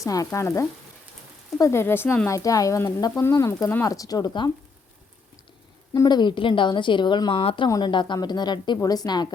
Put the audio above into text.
സ്നാക്കാണിത്. അപ്പോൾ ഇതൊരു വശം നന്നായിട്ട് ആയി വന്നിട്ടുണ്ട്. അപ്പോൾ ഒന്ന് നമുക്കൊന്ന് മറിച്ചിട്ട് കൊടുക്കാം. നമ്മുടെ വീട്ടിലുണ്ടാകുന്ന ചേരുവകൾ മാത്രം കൊണ്ടുണ്ടാക്കാൻ പറ്റുന്ന ഒരു അടിപൊളി സ്നാക്ക്.